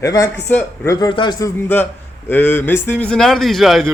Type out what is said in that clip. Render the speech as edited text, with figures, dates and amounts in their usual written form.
Hemen kısa röportaj tadında mesleğimizi nerede icra ediyoruz?